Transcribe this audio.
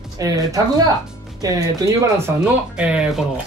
タグは、ニューバランスさんの、この